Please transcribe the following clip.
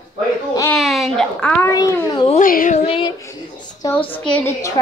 And I'm literally so scared to try.